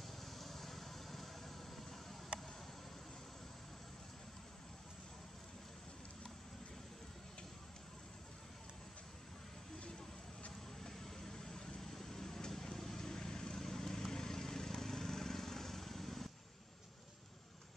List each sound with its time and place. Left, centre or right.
0.2 s vehicle: centre
10.8 s vehicle: centre